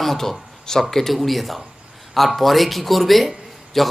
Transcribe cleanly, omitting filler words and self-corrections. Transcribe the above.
মতো সব কেটে উড়িয়ে দাও। আর পরে কি করবে? যখন